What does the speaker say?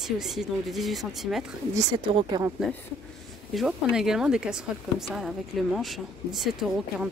Ici aussi, donc de 18 cm, 17,49 €. Et je vois qu'on a également des casseroles comme ça avec le manche, 17,49 €.